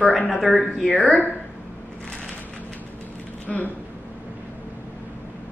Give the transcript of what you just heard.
For another year.